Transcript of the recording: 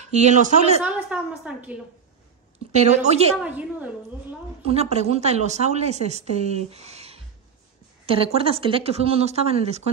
Y en los outlets. Los outlets estaba más tranquilo. Pero, oye, estaba lleno de los dos lados. Una pregunta, en los outlets, ¿te recuerdas que el día que fuimos no estaban en descuento?